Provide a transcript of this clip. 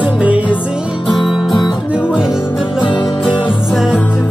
Amazing the way the Lord can set you.